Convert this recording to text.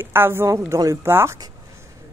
Avant dans le parc.